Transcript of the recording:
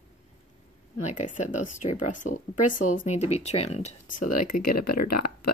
And like I said, those stray bristles need to be trimmed so that I could get a better dot. But